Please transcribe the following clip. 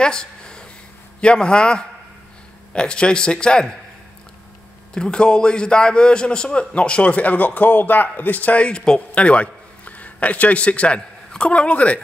Yes. Yamaha XJ6N. Did we call these a diversion or something? Not sure if it ever got called that at this stage, but anyway, XJ6N. Come and have a look at it.